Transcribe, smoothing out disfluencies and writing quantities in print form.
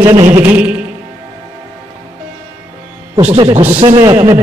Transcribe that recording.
नहीं दिखी। उसने गुस्से में अपने।